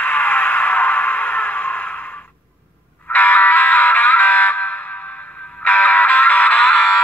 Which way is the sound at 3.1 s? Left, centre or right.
Left.